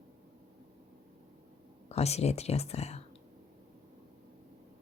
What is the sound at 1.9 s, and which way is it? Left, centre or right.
Speech, left.